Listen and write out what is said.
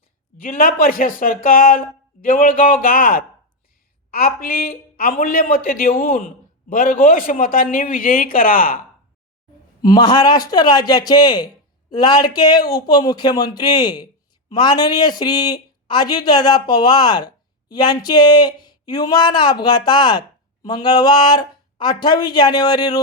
जिल्हा परिषद सर्कल, देऊळगाव गात. आपली अमूल्य मते देऊन भरघोष मतांनी विजयी करा. महाराष्ट्र राज्याचे लाडके उपमुख्यमंत्री माननीय श्री अजितदादा पवार यांचे विमान अपघातात मंगळवार 28 जानेवारी.